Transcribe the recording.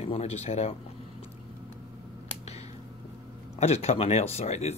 One I just had out. I just cut my nails. Sorry.